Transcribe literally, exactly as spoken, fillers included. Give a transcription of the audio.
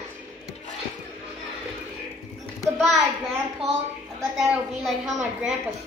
Goodbye, Grandpa. I bet that'll be like how my grandpa.